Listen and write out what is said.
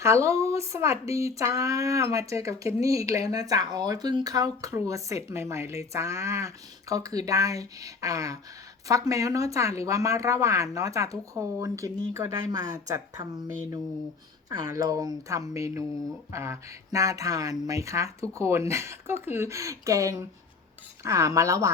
ฮัลโหล สวัสดีจ้า มาเจอกับเคนนี่อีกแล้วนะจ๊ะอ๋อเพิ่งเข้าครัวเสร็จใหม่ ๆ เลยจ้า ก็คือได้ ฟักแม้วเนาะจ้าหรือว่ามะระหวานเนาะจ้าทุกคน เคนนี่ก็ได้มาจัดทำเมนู ลองทำเมนู น่าทานไหมคะทุกคน ก็คือแกง มะระหวาน